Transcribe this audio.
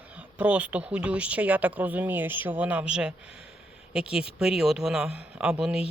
Просто худюща. Я так розумію, що вона вже якийсь період вона або не